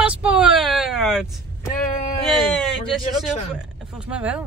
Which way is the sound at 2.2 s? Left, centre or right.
Centre.